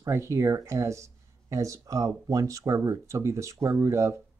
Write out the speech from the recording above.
right here as one square root. So it'll be the square root of